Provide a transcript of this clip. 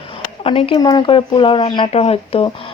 অনেকেই মনে করে পোলাও রান্নাটা হয়তো